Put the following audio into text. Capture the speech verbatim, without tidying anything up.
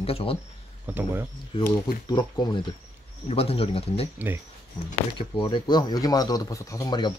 저건? 어떤 거요? 저거 노랗고 검은 애들 일반 tangerine 같은데? 네. 음, 이렇게 부화를 했고요. 여기만 하더라도 벌써 다섯 마리가.